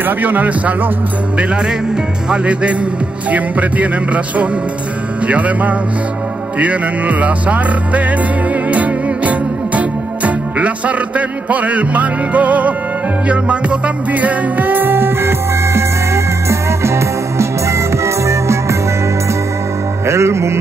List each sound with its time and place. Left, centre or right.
0.0 s music: right
20.1 s music: right